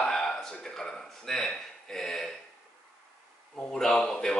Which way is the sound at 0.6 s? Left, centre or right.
Centre.